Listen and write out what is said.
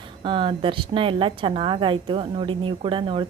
ದರ್ಶನ ಎಲ್ಲ ಚೆನ್ನಾಗಾಯಿತು. ನೋಡಿ, ನೀವು ಕೂಡ.